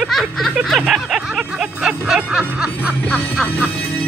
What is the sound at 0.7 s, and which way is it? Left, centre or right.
Music, centre.